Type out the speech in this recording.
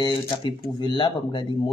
Yo t ap epwouve l la, ban m gade.